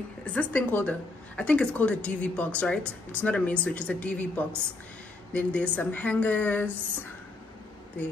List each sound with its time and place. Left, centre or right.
0.2 s speech: centre